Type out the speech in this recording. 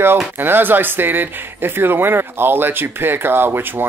And as I stated, if you're the winner, I'll let you pick which one.